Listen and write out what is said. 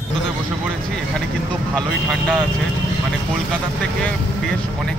বসে পড়েছি, এখানে কিন্তু ভালোই ঠান্ডা আছে, মানে কলকাতার থেকে বেশ অনেক।